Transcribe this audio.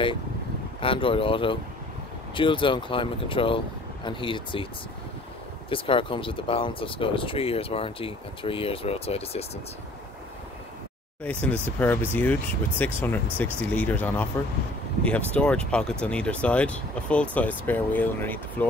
Android Auto, dual zone climate control and heated seats. This car comes with the balance of Skoda's 3 years warranty and 3 years roadside assistance. Space in the Superb is huge, with 660 litres on offer. You have storage pockets on either side, a full-size spare wheel underneath the floor.